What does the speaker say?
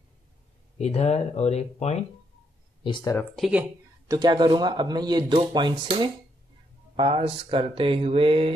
इधर और एक पॉइंट इस तरफ, ठीक है। तो क्या करूँगा, अब मैं ये दो पॉइंट से पास करते हुए।